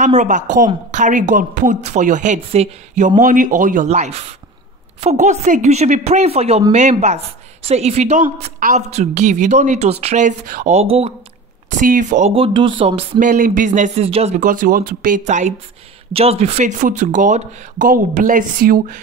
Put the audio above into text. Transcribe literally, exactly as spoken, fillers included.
Armed robber come, carry gun, put for your head, say your money or your life. For God's sake, you should be praying for your members. So if you don't have to give, you don't need to stress or go thief or go do some smelling businesses just because you want to pay tithes. Just be faithful to God. God will bless you.